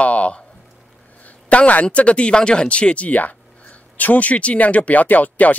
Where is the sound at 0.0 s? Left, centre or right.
Left.